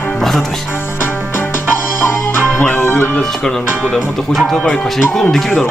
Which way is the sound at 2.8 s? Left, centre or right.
Left.